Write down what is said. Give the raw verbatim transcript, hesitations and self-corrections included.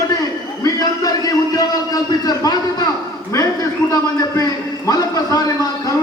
మీ అందరికీ ఉద్యోగాలు కల్పించే బాధ్యత మేము తీసుకుంటామని చెప్పి మరొకసారి మా కరువు.